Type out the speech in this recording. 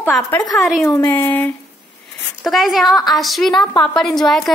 पापड़ खा रही हूँ मैं। तो गाइज यहाँ आश्वी ना पापड़ एंजॉय कर।